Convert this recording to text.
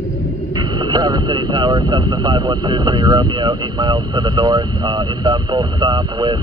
Traverse City Tower, Cessna 5123 Romeo, 8 miles to the north, inbound full stop with